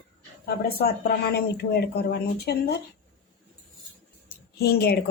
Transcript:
તો આપણે સ્વાદ પ્રમાણે મીઠું એડ કરવાનું છે, અંદર હિંગ એડ.